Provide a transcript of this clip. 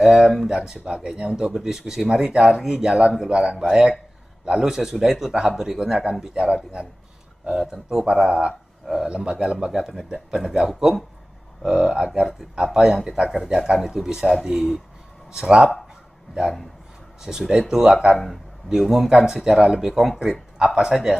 dan sebagainya untuk berdiskusi. Mari cari jalan keluar yang baik. Lalu sesudah itu tahap berikutnya akan bicara dengan tentu para lembaga-lembaga penegak hukum agar apa yang kita kerjakan itu bisa diserap, dan sesudah itu akan diumumkan secara lebih konkret apa saja.